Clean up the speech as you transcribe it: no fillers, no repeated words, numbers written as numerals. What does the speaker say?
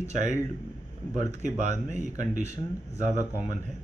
Child birth के बाद में ये कंडीशन ज़्यादा कॉमन है।